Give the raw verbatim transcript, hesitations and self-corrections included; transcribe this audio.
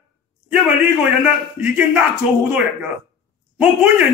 因為呢個人咧已經呃咗好多人㗎啦。我本人。